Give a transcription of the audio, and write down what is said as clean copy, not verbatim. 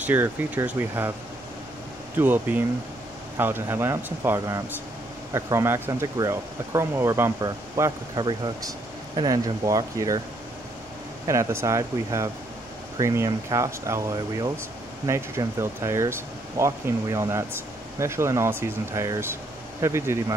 Exterior features, we have dual beam halogen headlamps and fog lamps, a chrome accented grille, a chrome lower bumper, black recovery hooks, an engine block heater, and at the side we have premium cast alloy wheels, nitrogen filled tires, locking wheel nuts, Michelin all-season tires, heavy-duty mud.